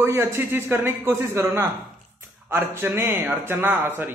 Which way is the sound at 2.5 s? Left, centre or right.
Right.